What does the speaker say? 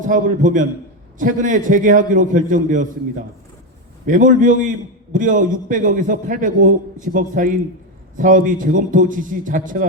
사업을 보면 최근에 재개하기로 결정되었습니다. 매몰 비용이 무려 600억에서 850억 사이인 사업이 재검토 지시 자체가